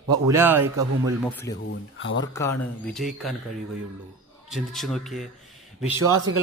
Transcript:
വ ഉലൈക ഹുമുൽ മുഫ്ലിഹൂൻ, അവർക്കാണ് വിജയിക്കാൻ കഴിയുകയുള്ളൂ. ചിന്തിച്ചു നോക്കിയേ, വിശ്വാസികൾ.